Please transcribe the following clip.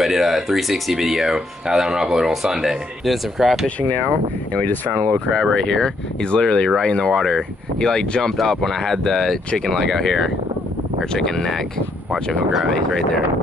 I did a 360 video that I'm gonna upload on Sunday. Doing some crab fishing now, and we just found a little crab right here. He's literally right in the water. He like jumped up when I had the chicken leg out here, or chicken neck. Watch him, he'll grab it. He's right there.